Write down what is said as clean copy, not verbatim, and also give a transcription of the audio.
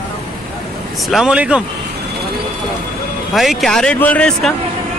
अस्सलाम वालेकुम भाई, क्या रेट बोल रहे हैं इसका?